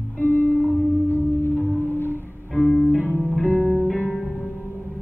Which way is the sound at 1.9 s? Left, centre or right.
Left.